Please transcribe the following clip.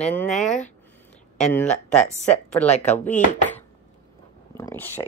In there and let that sit for like a week. Let me show you.